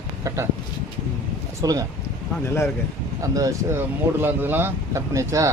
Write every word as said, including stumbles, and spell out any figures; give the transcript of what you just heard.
கரெக்டாக சொல்லுங்கள். ஆ, நல்லா இருக்கு. அந்த மோடுல இருந்ததெல்லாம் கட் பண்ணியாச்சா?